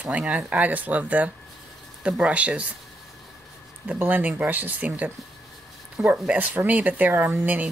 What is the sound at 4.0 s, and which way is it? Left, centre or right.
Speech, right.